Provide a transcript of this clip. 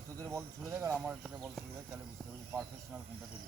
তোদের বল ছুড়ে দেখ আর আমার এটাতে বল ছুড়ে দেখ, তাহলে বুঝতে পারবি পারফেকশনাল কোনটাতে।